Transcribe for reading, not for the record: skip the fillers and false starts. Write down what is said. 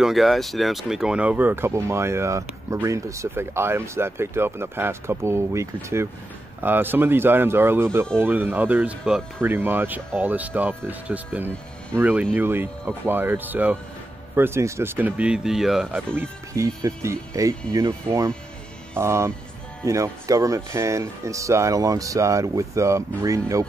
Doing, guys? Today I'm just gonna be going over a couple of my Marine Pacific items that I picked up in the past couple week or two. Some of these items are a little bit older than others, but pretty much all this stuff has just been really newly acquired. So first thing's just gonna be the I believe P-58 uniform. You know, government pen inside alongside with Marine.